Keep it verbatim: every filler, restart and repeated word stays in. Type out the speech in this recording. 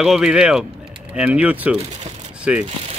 Hago video en YouTube. Sí.